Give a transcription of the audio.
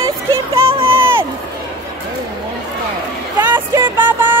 Keep going! Faster, Bubba!